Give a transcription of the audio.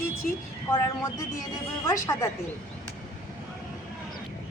দিয়েছি, কড়ার মধ্যে দিয়ে দেবো এবার সাদা তেল।